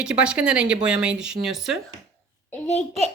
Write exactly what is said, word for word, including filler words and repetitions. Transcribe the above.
Peki başka ne renge boyamayı düşünüyorsun? Renkte.